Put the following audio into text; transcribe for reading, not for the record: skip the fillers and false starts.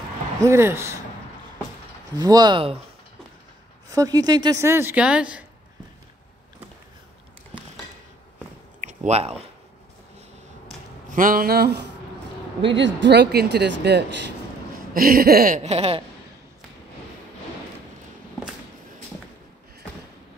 Look at this. Whoa. Fuck you think this is, guys? Wow. I don't know. We just broke into this bitch.